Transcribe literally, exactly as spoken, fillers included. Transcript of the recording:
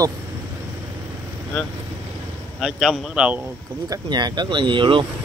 Đó. Ở trong bắt đầu cũng cất nhà rất là nhiều luôn.